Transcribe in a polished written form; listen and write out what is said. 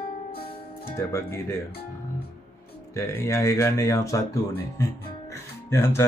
Kita bagi dia. Yang heran ni yang satu ni. Yang